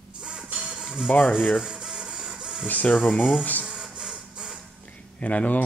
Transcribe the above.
bar here, the servo moves, and I don't know